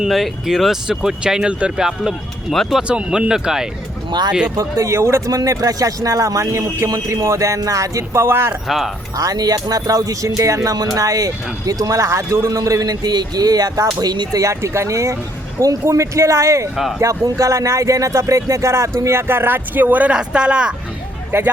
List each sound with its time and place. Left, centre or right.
0.1 s speech: centre
2.5 s speech: centre
2.8 s speech: centre
4.5 s speech: right
4.9 s a man's voice: right
5.3 s speech: right
8.2 s a man's voice: right
8.6 s speech: centre
9.1 s speech: right
12.0 s a man's voice: right
12.5 s speech: right
20.1 s speech: centre
21.3 s speech: right